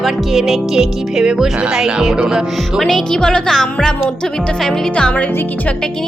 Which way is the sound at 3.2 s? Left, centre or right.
Centre.